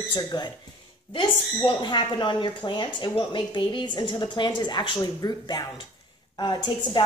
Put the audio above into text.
Roots are good. This won't happen on your plant. It won't make babies until the plant is actually root bound. It takes about